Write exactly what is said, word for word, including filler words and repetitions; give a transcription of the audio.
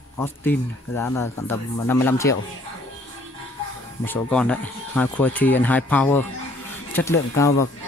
Austin giá là khoảng tầm năm mươi lăm triệu. Một số con đấy, high quality and high power, chất lượng cao và.